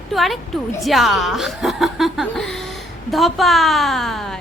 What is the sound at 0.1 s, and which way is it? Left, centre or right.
A woman's voice, centre.